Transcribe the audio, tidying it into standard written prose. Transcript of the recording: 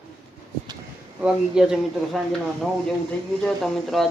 વાગી ગયા છે મિત્રો સાંજના 9 જેવું થઈ ગયું છે. તો મિત્રો.